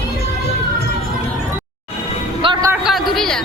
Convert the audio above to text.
কর কর কর, দূরে যা।